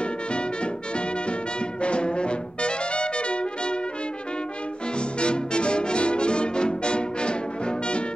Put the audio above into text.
(no speech)